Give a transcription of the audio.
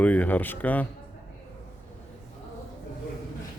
Три горшка.